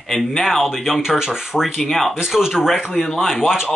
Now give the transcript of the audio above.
And now the Young Turks are freaking out. This goes directly in line. Watch.